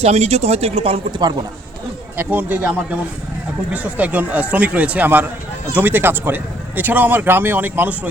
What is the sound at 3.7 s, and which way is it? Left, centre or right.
Speech, centre.